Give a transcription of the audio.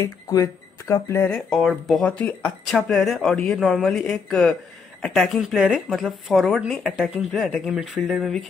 एक कुवैत का प्लेयर है और बहुत ही अच्छा प्लेयर है। और ये नॉर्मली एक अटैकिंग प्लेयर है, मतलब फॉरवर्ड नहीं, attacking player, attacking midfielder में भी।